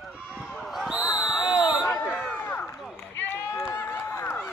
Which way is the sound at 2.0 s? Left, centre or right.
Left.